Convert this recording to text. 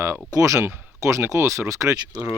Кожне колесо.